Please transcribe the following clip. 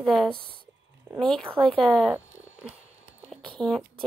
This. Make like a, I can't do.